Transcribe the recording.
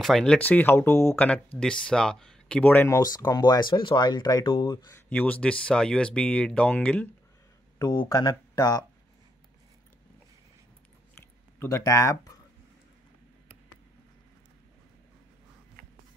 Fine, let's see how to connect this keyboard and mouse combo as well. So I'll try to use this USB dongle to connect to the tab.